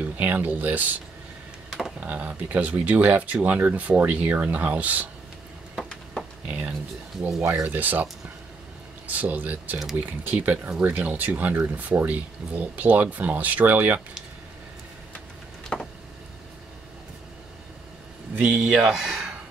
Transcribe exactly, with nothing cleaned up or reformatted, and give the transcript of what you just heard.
Handle this uh, because we do have two hundred forty here in the house, and we'll wire this up so that uh, we can keep it original two hundred forty volt plug from Australia. The uh,